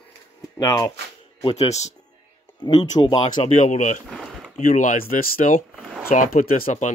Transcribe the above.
Now, with this new toolbox, I'll be able to utilize this still. So I'll put this up on